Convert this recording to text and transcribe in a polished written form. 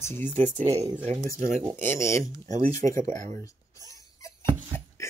To use this today. So I'm gonna smell like women, at least for a couple hours.